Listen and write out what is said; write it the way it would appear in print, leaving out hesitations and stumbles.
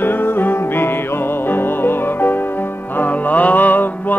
Soon be o'er. Our loved ones.